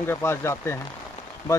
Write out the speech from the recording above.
के पास जाते हैं। बस।